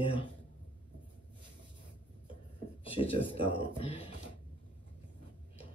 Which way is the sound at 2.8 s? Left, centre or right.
Left.